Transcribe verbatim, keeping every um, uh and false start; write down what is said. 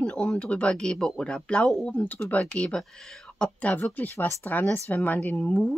Oben drüber gebe oder blau oben drüber gebe, ob da wirklich was dran ist, wenn man den Mut